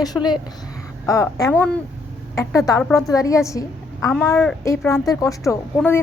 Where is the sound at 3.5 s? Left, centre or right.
Centre.